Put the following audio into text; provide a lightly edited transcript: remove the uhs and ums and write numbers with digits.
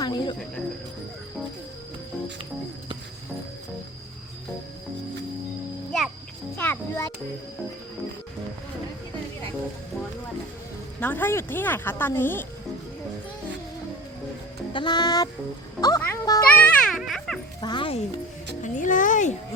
ทางนี้ลูก อยากแฉบด้วย น้องเธออยู่ที่ไหนคะตอนนี้ ตลาด โอ๊ะ บังก้า ไป ทางนี้เลย